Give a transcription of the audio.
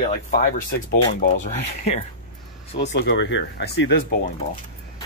Got like 5 or 6 bowling balls right here. So let's look over here. I see this bowling ball.